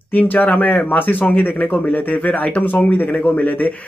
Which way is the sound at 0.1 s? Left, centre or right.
Left.